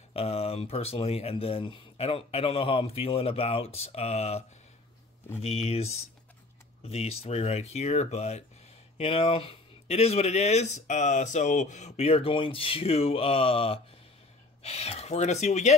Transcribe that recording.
Personally. And then I don't know how I'm feeling about these three right here, but you know, it is what it is. So we are going to we're gonna see what we get.